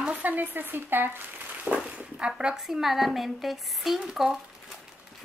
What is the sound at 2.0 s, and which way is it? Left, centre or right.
Speech, right.